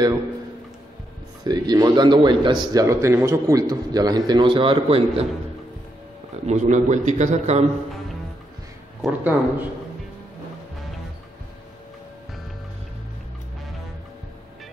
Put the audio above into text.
Seguimos dando vueltas, ya lo tenemos oculto, ya la gente no se va a dar cuenta. Damos unas vuelticas acá, cortamos.